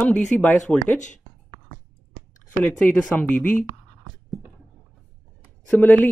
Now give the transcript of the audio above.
Some DC bias voltage. So let's say it is some VB. Similarly,